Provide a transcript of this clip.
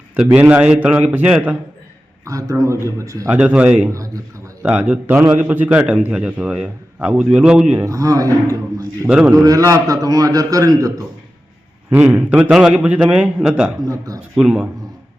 તો બેન આ એ 3 વાગે પછી આવ્યા હતા? હા, 3 વાગ્યા પછી. હાજર થવા એ? હાજર થવા. તો આજે 3 વાગે પછી કયા ટાઈમથી હાજર થવા આવ્યા? આવું તો વહેલું આવવું જોઈએ ને. હા, એમ કહેવા માંગીએ. બરાબર ને? જો વહેલા હતા તો હું હાજર કરીને જતો. તમે 3 વાગે પછી તમે નહોતા નતા સ્કૂલમાં? હા.